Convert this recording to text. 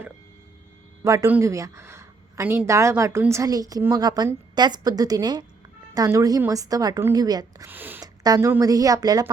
वाटून घेऊया आणि डाळ वाटून झाली की मग आपण त्याच पद्धतीने तांदूळही मस्त वाटून घेऊयात. तांदूळमध्येही आपल्याला.